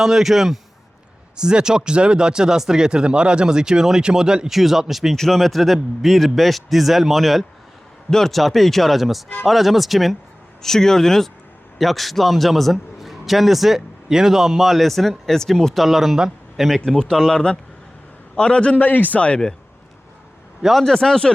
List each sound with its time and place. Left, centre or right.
0.0 s a man's voice: centre
15.8 s a man's voice: centre; by 19.2 s left
20.7 s speech: centre